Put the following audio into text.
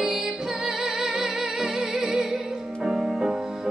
Paid.